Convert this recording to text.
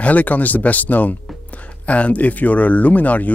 Helicon is the best known, and if you're a Luminar